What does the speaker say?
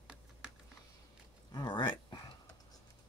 All right.